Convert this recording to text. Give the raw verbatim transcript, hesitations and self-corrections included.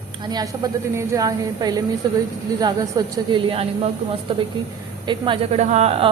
आणि अशा पद्धतीने जे आहे, पहिले मी सगळी तिथली जागा स्वच्छ केली आणि मग मस्तपैकी एक माझ्याकडे हा.